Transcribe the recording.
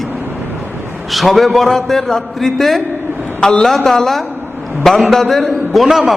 শবে বরাতের রাত্রিতে আল্লাহ তাআলা বান্দাদের গোনা মাফ।